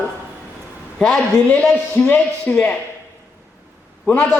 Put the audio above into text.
ह्या दिलेल्या शिव्या शिव्या. कुणाचा?